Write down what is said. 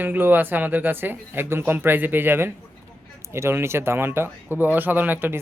গুলো আছে আমাদের কাছে, একদম কম প্রাইসে পেয়ে যাবেন। এটা হলো নিচের দামানটা, খুবই অসাধারণ একটা।